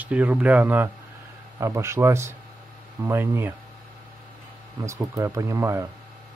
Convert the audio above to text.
Рубля она обошлась мне, насколько я понимаю.